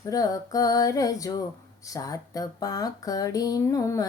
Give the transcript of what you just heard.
કરજો, સાત પાંખડીનું.